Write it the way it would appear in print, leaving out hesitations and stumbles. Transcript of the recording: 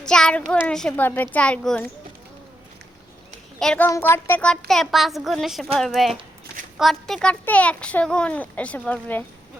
4 গুণ এসে পড়বে, 4 গুণ। এরকম করতে করতে 5 গুণ এসে পড়বে, করতে করতে 100 গুণ এসে পড়বে।